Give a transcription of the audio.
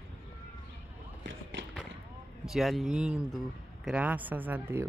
Dia lindo, graças a Deus.